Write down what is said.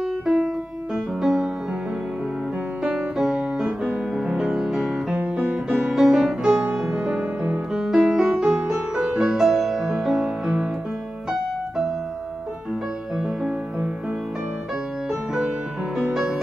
(no speech)